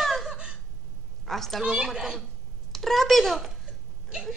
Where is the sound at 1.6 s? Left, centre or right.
Centre.